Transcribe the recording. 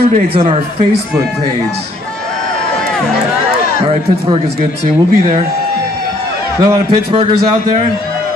Dates on our Facebook page. All right, Pittsburgh is good too. We'll be there. There are a lot of Pittsburghers out there.